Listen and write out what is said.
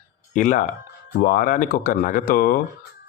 ఇలా వారానికి ఒక నగతో.